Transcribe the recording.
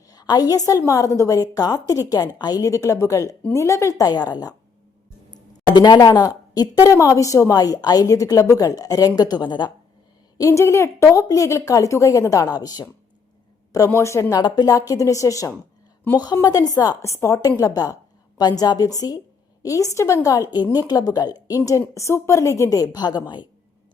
ISL മാറുന്നതുവരെ കാത്തിരിക്കാൻ I league ക്ലബ്ബുകൾ നിലവിൽ തയ്യാറല്ല. അതിനാലാണ് ഇത്തരം ആവശ്യവുമായി I league ക്ലബ്ബുകൾ രംഗത്തു വന്നത്. ഇന്ത്യയിലെ ടോപ്പ് ലീഗിൽ കളിക്കുക എന്നതാണ് ആവശ്യം. പ്രൊമോഷൻ നടപ്പിലാക്കിയതിനു ശേഷം Mohammedans sporting club, Punjab FC, east Bengal എന്നീ ക്ലബ്ബുകൾ ഇന്ത്യൻ സൂപ്പർ ലീഗിന്റെ ഭാഗമായി.